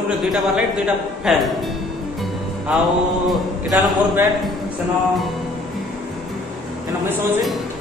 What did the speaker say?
ଦୁଇଟା ବାର ଲାଇଟ୍, ଦୁଇଟା ଫ୍ୟାନ୍। ଆଉ ଏଟା ହେଲା ମୋର୍ ବେଡ୍, ସେନ ଏନ ମୁଇଁ ଶୋଉଛି।